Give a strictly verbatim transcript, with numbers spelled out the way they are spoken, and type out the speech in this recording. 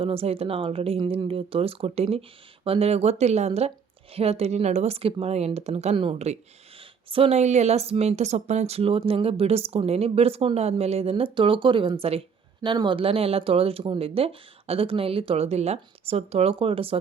ಸಹಿತ ನಾ ಆಲ್ರೆಡಿ ಹಿಂದಿನ ವಿಡಿಯೋ ತೋರಿಸ್ಕೊಟ್ಟೀನಿ. ಒಂದು ವೇಳೆ ಗೊತ್ತಿಲ್ಲ ಅಂದ್ರೆ ಹೇಳ್ತೀನಿ, ನಡುವೆ ಸ್ಕಿಪ್ ಮಾಡೋ ಎಂಡ್ ತನಕ ನೋಡಿರಿ. ಸೊ ನಾ ಇಲ್ಲಿ ಎಲ್ಲ ಮೆಂತ್ಯ ಸೊಪ್ಪನ್ನ ಚಲೋತ್ನಂಗೆ ಬಿಡಿಸ್ಕೊಂಡೇನಿ. ಬಿಡಿಸ್ಕೊಂಡಾದ್ಮೇಲೆ ಇದನ್ನು ತೊಳ್ಕೊರಿ ಒಂದು ಸರಿ. ನಾನು ಮೊದಲನೇ ಎಲ್ಲ ತೊಳೆದಿಟ್ಕೊಂಡಿದ್ದೆ, ಅದಕ್ಕೆ ನಾ ಇಲ್ಲಿ ತೊಳೆದಿಲ್ಲ. ಸೊ ತೊಳ್ಕೊಳ್ರಿ. ಸ್ವಚ್ಛ.